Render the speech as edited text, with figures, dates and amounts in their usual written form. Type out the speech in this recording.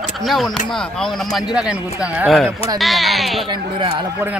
என்ன ஒண்ணுமா, அவங்க நம்ம 5 ரூபா காயின் கொடுத்தாங்க, அதை போடாதீங்க, நான் 2 ரூபா காயின் கொடுக்குறேன், அதில் போடுங்க.